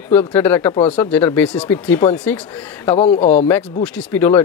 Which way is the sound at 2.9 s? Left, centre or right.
Left.